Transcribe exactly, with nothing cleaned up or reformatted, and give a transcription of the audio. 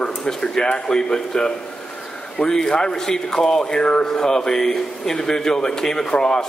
Mister Jackley, but uh, we I received a call here of a individual that came across.